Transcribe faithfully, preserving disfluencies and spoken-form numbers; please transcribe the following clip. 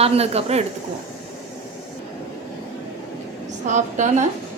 ஆறுனதுக்கப்புறம் எடுத்துக்குவோம். சாஃப்டான.